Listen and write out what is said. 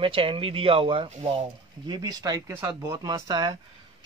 में चैन भी दिया हुआ है। वाओ, ये भी स्ट्राइप के साथ बहुत मस्त आया है।